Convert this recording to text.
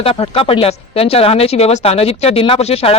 फटका पडल्यास त्यांच्या राहण्याची व्यवस्था नजीकच्या जिल्हा परिषद शाळा.